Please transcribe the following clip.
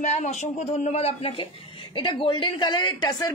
Ma'am, অসংখ্য ধন্যবাদ আপনাকে। এটা গোল্ডেন কালারের টাসার।